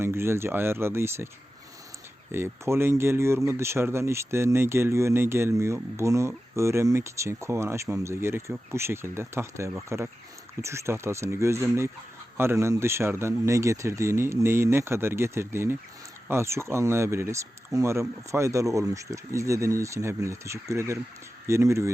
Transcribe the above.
Güzelce ayarladıysak polen geliyor mu dışarıdan, işte ne geliyor ne gelmiyor, bunu öğrenmek için kovanı açmamıza gerek yok. Bu şekilde tahtaya bakarak uçuş tahtasını gözlemleyip arının dışarıdan ne getirdiğini, neyi ne kadar getirdiğini az çok anlayabiliriz. Umarım faydalı olmuştur. İzlediğiniz için hepinize teşekkür ederim. Yeni bir